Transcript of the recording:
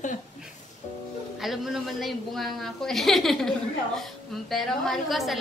Alam mo naman na yung bunganga ko eh. Pero mahal ko,